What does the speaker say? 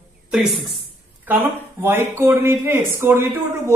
36. കാരണം Y കോർഡിനേറ്റിനെ X coordinate കൊണ്ട്.